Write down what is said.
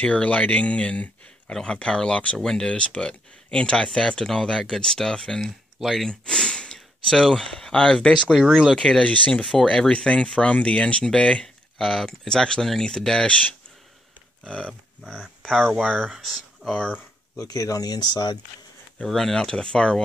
Interior lighting, and I don't have power locks or windows, but anti-theft and all that good stuff and lighting. So I've basically relocated, as you've seen before, everything from the engine bay. It's actually underneath the dash. My power wires are located on the inside. They're running out to the firewall.